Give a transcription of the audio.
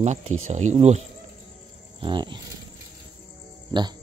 Mắt thì sở hữu luôn. Đấy. Đây.